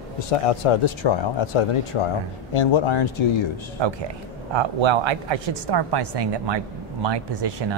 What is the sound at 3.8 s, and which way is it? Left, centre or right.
Speech, right.